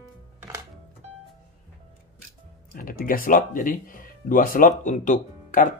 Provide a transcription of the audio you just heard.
Ada 3 slot, jadi 2 slot untuk card.